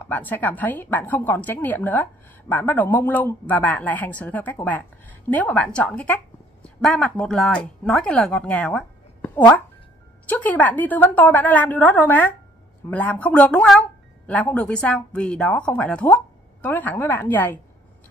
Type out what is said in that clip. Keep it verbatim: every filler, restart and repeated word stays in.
Bạn sẽ cảm thấy bạn không còn chánh niệm nữa, bạn bắt đầu mông lung và bạn lại hành xử theo cách của bạn. Nếu mà bạn chọn cái cách ba mặt một lời, nói cái lời ngọt ngào á, ủa, trước khi bạn đi tư vấn tôi bạn đã làm điều đó rồi mà, làm không được đúng không? Làm không được vì sao? Vì đó không phải là thuốc. Tôi nói thẳng với bạn vậy.